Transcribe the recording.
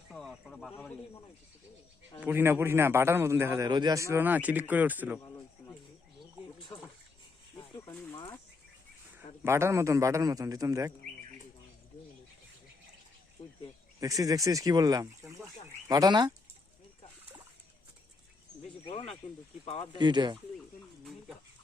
পুঁটি না, পুঁটি না, বাটার মতন দেখা যায়। রোদে আসছিল না, চিলিক করে উঠছিল। বাটার মতন, বাটার মতন। রিতম দেখ, দেখছিস দেখছিস কি বললাম? বাটা না? বেশি বড় না কিন্তু, কি পাওয়ার। কি এটা?